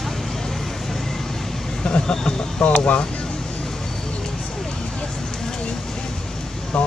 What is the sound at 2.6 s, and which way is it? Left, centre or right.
Speech, left.